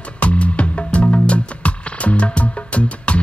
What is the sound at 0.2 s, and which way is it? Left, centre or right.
Music, left.